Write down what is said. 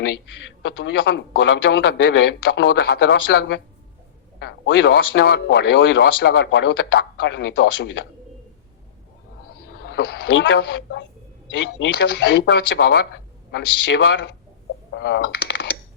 নেই। তো তুমি যখন গোলাপ জামুনটা দেবে তখন ওদের হাতে রস লাগবে। হ্যাঁ, ওই রস নেওয়ার পরে, ওই রস লাগার পরে ওদের টাকাটা নিতে অসুবিধা। তো এইটা হচ্ছে বাবার মানে সেবার।